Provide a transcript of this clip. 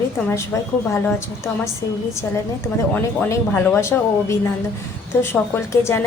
তোমরা সবাই খুব ভালো আছো। তো আমার শিউলি চ্যানেলে তোমাদের অনেক অনেক ভালোবাসা ও অভিনন্দন। তো সকলকে জানাই।